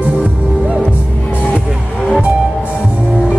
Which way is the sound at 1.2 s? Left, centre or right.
Left.